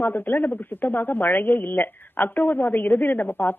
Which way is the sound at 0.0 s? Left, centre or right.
Left.